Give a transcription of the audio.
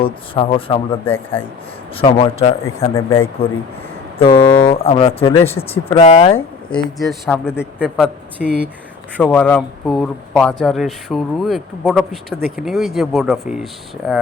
সাহস আমরা দেখাই, সময়টা এখানে ব্যয় করি। তো আমরা চলে এসেছি প্রায়। এই যে সামনে দেখতে পাচ্ছি শোভারামপুর বাজারের শুরু। একটু বোর্ড অফিসটা দেখে নিই। ওই যে বোর্ড অফিস।